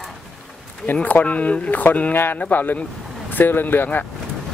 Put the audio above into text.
เห็นคนงานหรือเปล่าเหลืองเสื้อเหลืองๆอ่ะ